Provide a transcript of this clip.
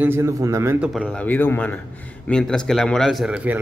Siendo fundamento para la vida humana, mientras que la moral se refiere.